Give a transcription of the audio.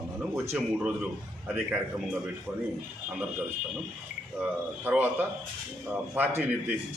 ఉన్నాను. వచ్చే 3 రోజులు అదే కార్యక్రమంగా పెట్టుకొని అందరం కలుస్తాను. తర్వాత పార్టీ నిర్దేశించిన.